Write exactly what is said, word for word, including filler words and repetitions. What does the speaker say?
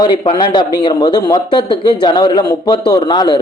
பன்னெண்டு அப்படிங்கிறபோது மொத்தத்துக்கு ஜனவரியில் முப்பத்தோரு நாள்.